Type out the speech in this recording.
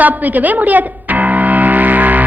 தப்பிக்கவே முடியாது.